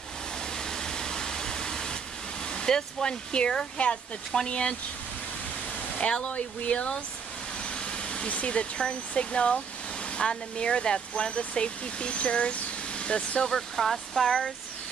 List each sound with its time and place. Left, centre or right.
0.6 s pink noise: centre
2.4 s speech: centre
5.9 s speech: left
7.6 s vehicle: left
8.3 s speech: left
13.5 s speech: centre